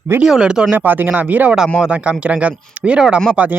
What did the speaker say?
வீடியோவில் எடுத்த உடனே பார்த்தீங்கன்னா வீராவோட அம்மாவை தான் காமிக்கிறாங்க. வீராவோட அம்மா பார்த்தீங்கன்னா.